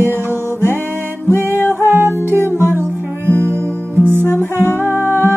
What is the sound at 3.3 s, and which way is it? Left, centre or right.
Music, left.